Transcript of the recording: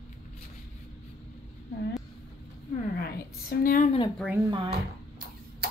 All right, so now I'm going to bring my